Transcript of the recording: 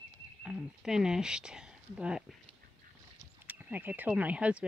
finished, but like I told my husband,